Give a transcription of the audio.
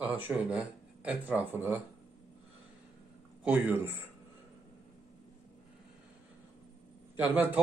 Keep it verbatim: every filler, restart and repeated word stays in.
Aha şöyle etrafına koyuyoruz. Yani ben